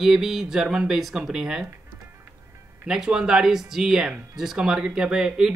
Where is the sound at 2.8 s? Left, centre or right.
Centre.